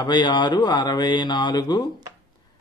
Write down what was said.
56 64.